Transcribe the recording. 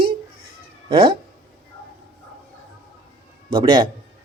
हा बाबड्या.